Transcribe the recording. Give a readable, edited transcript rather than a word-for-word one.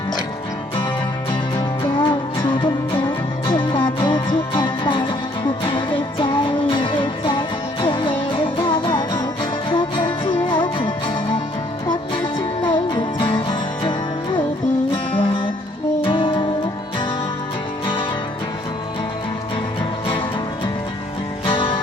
เดิมที่เดิมๆเรื่องแบบนี้ที่ผ่านไปอยู่ภายในใจอยู่ในใจยังในเรื่องราวแบบนี้รักนั้นที่เราเคยผ่านรักนี้ที่ไม่มีเธอจะไม่ดีกว่านี้